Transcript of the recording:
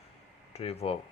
Czyli